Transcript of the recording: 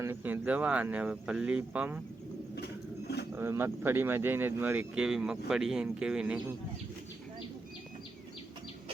દવા અને હવે ભલ્લી પંપ. હવે મગફળીમાં જઈને જ મળી કેવી મગફળી છે ને કેવી નહીં.